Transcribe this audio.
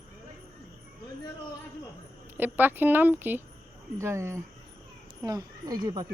এই পাখির নাম কি? জানি না। এই যে পাখি।